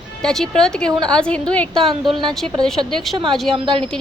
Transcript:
त्याची प्रत घेऊन आज हिंदू एकता आंदोलनाचे प्रदेशाध्यक्ष माजी आमदार नितीन.